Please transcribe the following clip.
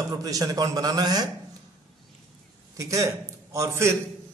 Appropriation account बनाना है, ठीक है। और फिर